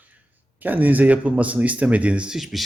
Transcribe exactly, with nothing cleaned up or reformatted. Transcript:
Kendinize yapılmasını istemediğiniz hiçbir